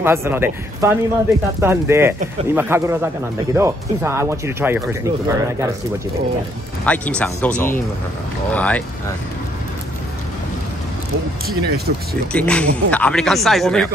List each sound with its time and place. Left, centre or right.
0.0 s speech: centre
6.9 s speech: centre
11.4 s speech: right
12.3 s speech: centre